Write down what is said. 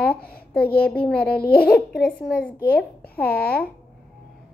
तो ये भी मेरे लिए क्रिसमस गिफ्ट है।